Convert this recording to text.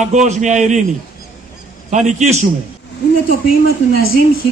Παγκόσμια ειρήνη. Θα νικήσουμε. Είναι το ποίημα του Ναζίμ.